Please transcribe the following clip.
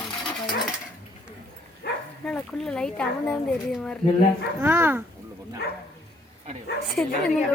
குள்ள லைட் அமர்ந்து தெரியுற மாதிரி. ஆ.